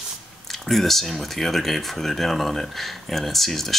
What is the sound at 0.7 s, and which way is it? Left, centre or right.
Speech, centre.